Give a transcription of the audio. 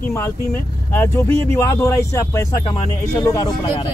मालती में जो भी ये विवाद हो रहा है इससे आप पैसा कमाने, ऐसे लोग आरोप लगा रहे हैं।